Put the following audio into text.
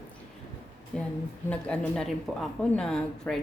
Yan, nag-ano na rin po ako, nag-fried.